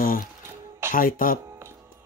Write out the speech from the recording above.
High top.